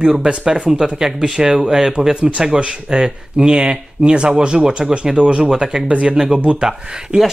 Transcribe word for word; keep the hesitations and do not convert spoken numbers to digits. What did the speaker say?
Ubiór bez perfum to tak jakby się e, powiedzmy czegoś e, nie, nie założyło, czegoś nie dołożyło, tak jak bez jednego buta. I ja